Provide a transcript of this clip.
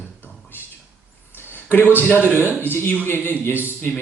것이죠. 그리고 제자들은 이제 이후에는 예수님의